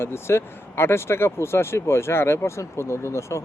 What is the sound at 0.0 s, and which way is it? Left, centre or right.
Speech, left.